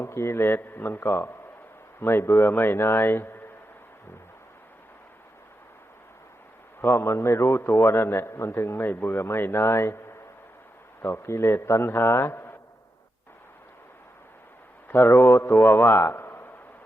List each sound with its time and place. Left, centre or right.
0.0 s speech: left
6.8 s a man's voice: left
14.8 s a man's voice: left